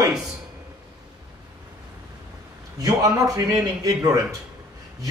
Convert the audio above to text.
Ways. You are not remaining ignorant.